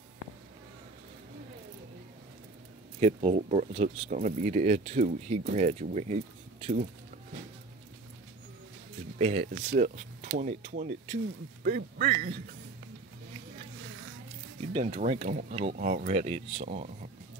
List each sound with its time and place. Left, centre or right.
3.0 s speech: right
9.2 s a man's voice: right
14.7 s speech: right